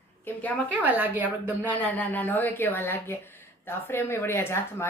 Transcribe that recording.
કેમ કે આમાં કેવા લાગે આપણે એકદમ નાના નાના ને હવે કેવા લાગે. તો આ ફ્રેમ એ વળી આજ હાથમાં.